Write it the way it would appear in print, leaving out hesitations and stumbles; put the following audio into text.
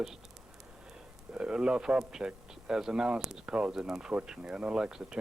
Love object, as analysis calls it, unfortunately. I don't like the term.